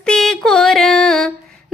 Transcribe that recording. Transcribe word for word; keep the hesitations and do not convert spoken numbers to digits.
खोर.